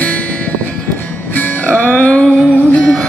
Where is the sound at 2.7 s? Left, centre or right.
Centre.